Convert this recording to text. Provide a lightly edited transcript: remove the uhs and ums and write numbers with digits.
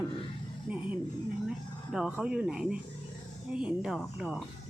เนี่ยเห็นไหมดอกเขาอยู่ไหนเนี่ย ไม่เห็นดอก